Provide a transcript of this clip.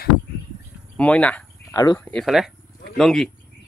মইনা আৰু এইফালে লংগি।